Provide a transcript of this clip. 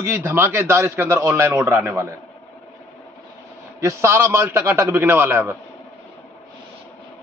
धमाकेदार इसके अंदर ऑनलाइन ऑर्डर आने वाले हैं। ये सारा माल टकाटक बिकने वाला है। अब।